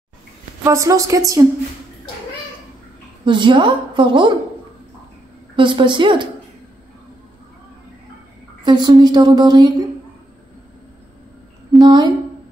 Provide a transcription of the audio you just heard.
Was los, Kätzchen? Ja, warum? Was passiert? Willst du nicht darüber reden? Nein?